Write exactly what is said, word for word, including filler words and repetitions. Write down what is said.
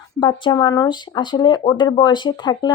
বাচ্চা মানুষ, আসলে ওদের বয়সে থাকলে।